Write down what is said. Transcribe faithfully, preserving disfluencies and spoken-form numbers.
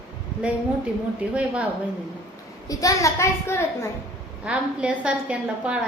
लय मोठी मोठी होय भाऊ बहिणीला. ती त्यांना काहीच करत नाही. आपल्या सारख्यांना पाळा.